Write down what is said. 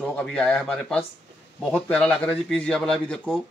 Stock अभी आया है हमारे पास, बहुत प्यारा लग रहा है जी पीस। ये वाला भी देखो।